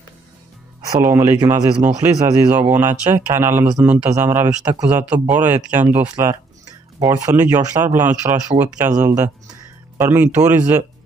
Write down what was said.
Assalomu alaykum, aziz muxlis, aziz obunachi, kanalimizni muntazam ravishda kuzatib borayotgan do'stlar. Boysunlik yoshlar bilan uchrashuv o'tkazildi. 1400.